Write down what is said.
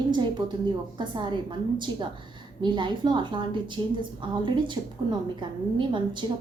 అయిపోతుంది ఒక్కసారి మంచిగా. మీ లైఫ్లో అట్లాంటి చేంజెస్ ఆల్రెడీ చెప్పుకున్నాం, మీకు అన్నీ మంచిగా.